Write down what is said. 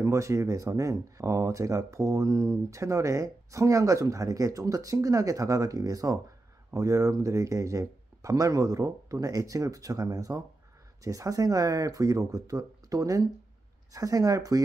멤버십에서는 제가 본 채널의 성향과 좀 다르게 좀 더 친근하게 다가가기 위해서 여러분들에게 이제 반말 모드로 또는 애칭을 붙여가면서 제 사생활 브이로그 또는 사생활.